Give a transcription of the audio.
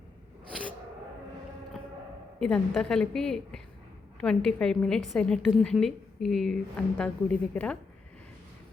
ఇదంతా కలిపి 25 మినిట్స్ అయినట్టుందండి ఈ అంతా గుడి దగ్గర.